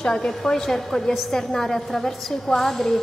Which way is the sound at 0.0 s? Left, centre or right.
Centre.